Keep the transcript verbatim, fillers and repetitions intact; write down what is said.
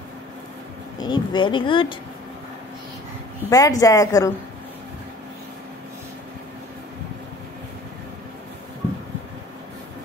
Very good, बैठ जाया करो।